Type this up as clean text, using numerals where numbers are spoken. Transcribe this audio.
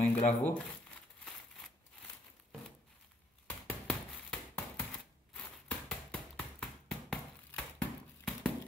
Gravou.